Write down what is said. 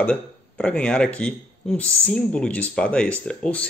Para ganhar aqui um símbolo de espada extra, ou seja,